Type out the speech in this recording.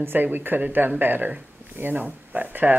Say we could have done better, you know, but.